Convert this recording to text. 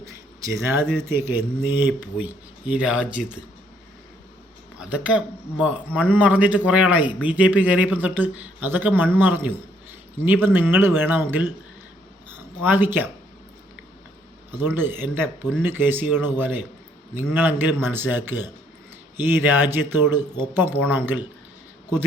ജനാധിപത്യമൊക്കെ എന്നേ പോയി ഈ രാജ്യത്ത്. അതൊക്കെ മൺമറഞ്ഞിട്ട് കുറേ ആളായി. BJP കയറിയപ്പം തൊട്ട് അതൊക്കെ മൺമറഞ്ഞു. ഇനിയിപ്പം നിങ്ങൾ വേണമെങ്കിൽ വാദിക്കാം. അതുകൊണ്ട് എന്റെ പൊന്ന് KC വേണുഗോപാലെ, നിങ്ങളെങ്കിലും മനസ്സിലാക്കുക, ഈ രാജ്യത്തോട് ഒപ്പം പോകണമെങ്കിൽ.